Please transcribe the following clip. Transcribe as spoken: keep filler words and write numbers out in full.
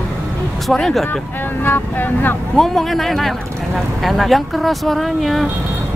Suaranya nggak ada. Enak, enak. Ngomong enak, enak, enak. Enak, enak. Yang keras suaranya.